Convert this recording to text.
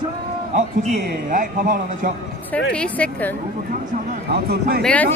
好，出界，来泡泡龙的球。 30 seconds。好，准备。没关系。